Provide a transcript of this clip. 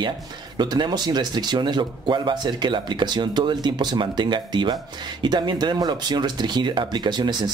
Lo tenemos sin restricciones, lo cual va a hacer que la aplicación todo el tiempo se mantenga activa. Y también tenemos la opción restringir aplicaciones en